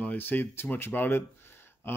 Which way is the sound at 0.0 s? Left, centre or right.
Left.